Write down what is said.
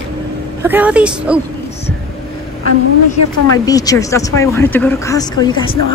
Look at all these. Oh, please. I'm only here for my beachers. That's why I wanted to go to Costco. You guys know